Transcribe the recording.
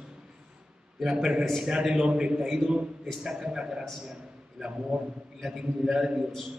De la perversidad del hombre caído destacan la gracia, el amor y la dignidad de Dios.